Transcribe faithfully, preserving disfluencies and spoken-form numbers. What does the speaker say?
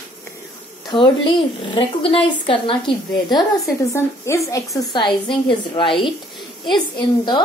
Thirdly, recognise करना कि whether a citizen is exercising his right is in the।